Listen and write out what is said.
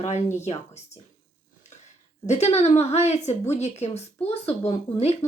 Моральні якості. Дитина намагається будь-яким способом уникнути.